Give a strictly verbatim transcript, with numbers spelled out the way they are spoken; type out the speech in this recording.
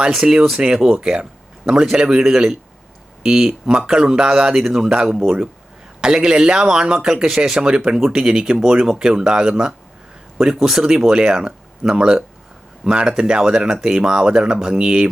വാത്സല്യവും സ്നേഹവും ഒക്കെയാണ്. നമ്മൾ ചില വീടുകളിൽ ഈ മക്കളുണ്ടാകാതിരുന്നുണ്ടാകുമ്പോഴും അല്ലെങ്കിൽ എല്ലാ ആൺമക്കൾക്ക് ശേഷം ഒരു പെൺകുട്ടി ജനിക്കുമ്പോഴുമൊക്കെ ഉണ്ടാകുന്ന ഒരു കുസൃതി പോലെയാണ് നമ്മൾ മാഡത്തിന്റെ അവതരണത്തെയും ആ അവതരണ ഭംഗിയെയും.